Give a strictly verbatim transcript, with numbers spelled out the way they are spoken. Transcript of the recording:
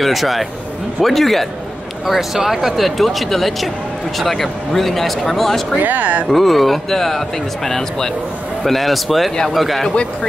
Give it a try. What'd you get? Okay, so I got the dulce de leche, which is like a really nice caramel ice cream. Yeah. Ooh. I got the, I think it's banana split. Banana split? okay. Yeah, with a bit of whipped cream.